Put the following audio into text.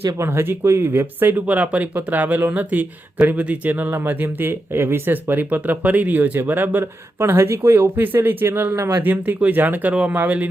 છે, પણ હજી કોઈ વેબસાઇટ ઉપર આ પરિપત્ર આવેલો નથી. ઘણી બધી ચેનલના માધ્યમથી એ વિશેષ પરિપત્ર ફરી રહ્યો છે, બરાબર? પણ હજી કોઈ ઓફિશિયલી ચેનલના માધ્યમથી કોઈ જાણ કરવામાં આવેલી.